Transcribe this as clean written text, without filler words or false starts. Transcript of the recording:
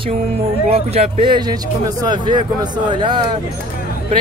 Tinha um bloco de AP, a gente começou a ver, começou a olhar.